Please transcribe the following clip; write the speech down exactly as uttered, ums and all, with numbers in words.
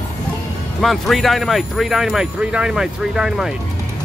Come on, three dynamite, three dynamite, three dynamite, three dynamite.